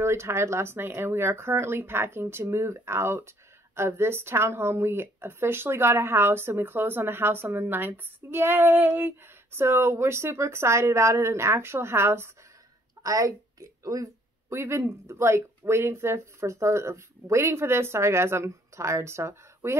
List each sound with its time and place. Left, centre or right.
0.0 s speech: right
13.0 s speech: right
14.5 s speech: right